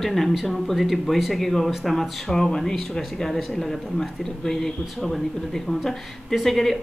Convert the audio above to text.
हामीसँग पोजिटिभ भइसकेको अवस्थामा छ भने स्टोकास्टिक आरएसआई लगातार माथितिर गइरहेको छ भन्ने कुरा देखाउँछ। त्यसै गरी।